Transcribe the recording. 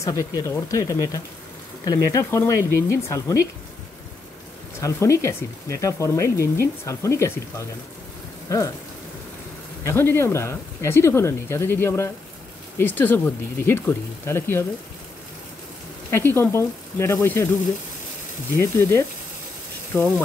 সাপেক্ষে, এটা অর্থ, এটা মেটা। তাহলে metaformyl benzene sulphonic acid, metaformyl benzene sulphonic acid পাওয়া গেল। হ্যাঁ, এখন যদি আমরা অ্যাসিডোফেনল নিই, যাতে যদি আমরা H2SO4 দিই, যদি হিট করি, তাহলে কী হবে? একই কম্পাউন্ড মেটা পজিশনে ঢুকবে, যেহেতু এদের স্ট্রং।